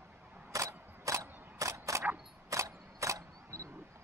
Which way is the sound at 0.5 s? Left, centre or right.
Right.